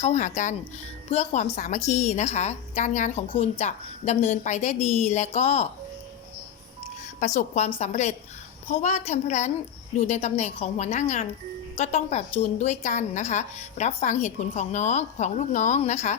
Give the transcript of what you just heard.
เข้าหากันเพื่อความสามัคคีนะคะ การงานของคุณจะดำเนินไปได้ดีและก็ ประสบความสำเร็จ เพราะว่า Temperance อยู่ในตำแหน่งของหัวหน้างานก็ต้องปรับจูนด้วยกันนะคะ รับฟังเหตุผลของน้องของลูกน้องนะคะ